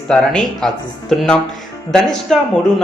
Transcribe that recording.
ఆశిస్తున్నాం. ధనిష్ట 3,